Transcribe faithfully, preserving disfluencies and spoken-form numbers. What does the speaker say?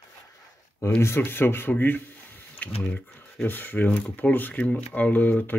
Instrukcja obsługi jest w języku polskim, ale tak.